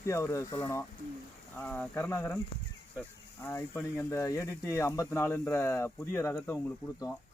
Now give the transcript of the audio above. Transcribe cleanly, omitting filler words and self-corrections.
அவர் சொல்லணும். கருணாகரன், இப்போ நீங்கள் இந்த ADT 54ன்ற புதிய ரகத்தை உங்களுக்கு கொடுத்தோம்.